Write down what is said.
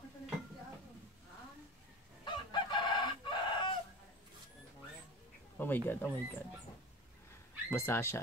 Oh my God, oh my God. Basa siya.